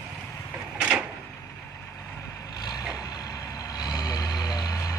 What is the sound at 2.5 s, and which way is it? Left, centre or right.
Vehicle, left.